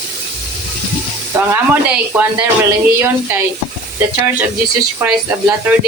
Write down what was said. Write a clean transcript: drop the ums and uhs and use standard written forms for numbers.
So ang amo day kuan day relihiyon kay The Church of Jesus Christ of Latter-day.